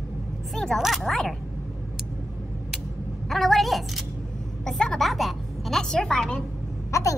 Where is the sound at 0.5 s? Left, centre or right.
Centre.